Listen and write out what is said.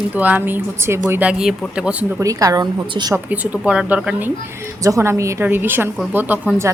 কিন্তু আমি হচ্ছে বই দাগিয়ে পড়তে পছন্দ করি, কারণ হচ্ছে সব কিছু তো পড়ার দরকার নেই। যখন আমি এটা রিভিশন করব তখন।